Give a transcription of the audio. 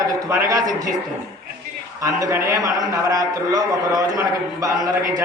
అది త్వరగా సిద్ధిస్తుంది. అందుకనే మనం నవరాత్రుల్లో ఒకరోజు మనకి అందరికీ.